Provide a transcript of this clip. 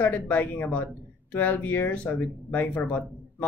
Started biking about 12 years. I've been biking for about